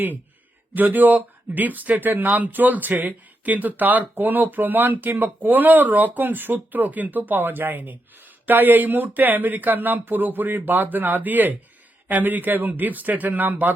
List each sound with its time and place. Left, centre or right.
0.8 s speech: right